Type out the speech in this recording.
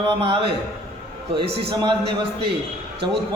કરવામાં આવે તો એસી સમાજની વસ્તી 14.